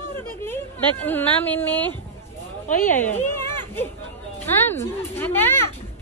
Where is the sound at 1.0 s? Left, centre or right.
Centre.